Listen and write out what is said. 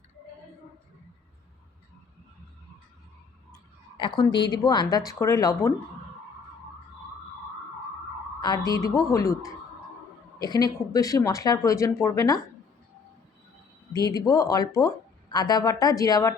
এখন দিয়ে দিব আন্দাজ করে লবণ আর দিয়ে দিব হলুদ। এখানে খুব বেশি মশলার প্রয়োজন পড়বে না। দিয়ে দিব অল্প আদা বাটা, জিরা বাটা।